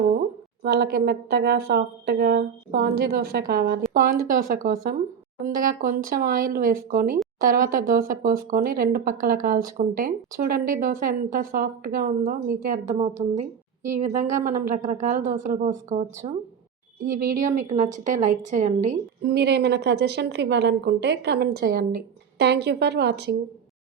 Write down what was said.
వాళ్ళకి మెత్తగా సాఫ్ట్గా స్పాంజి దోశ కావాలి. స్పాంజ్ దోశ కోసం ముందుగా కొంచెం ఆయిల్ వేసుకొని తర్వాత దోశ పోసుకొని రెండు పక్కల కాల్చుకుంటే చూడండి దోశ ఎంత సాఫ్ట్గా ఉందో మీకే అర్థమవుతుంది. ఈ విధంగా మనం రకరకాల దోశలు పోసుకోవచ్చు. ఈ వీడియో మీకు నచ్చితే లైక్ చేయండి. మీరేమైనా సజెషన్స్ ఇవ్వాలనుకుంటే కమెంట్ చేయండి. Thank you for watching.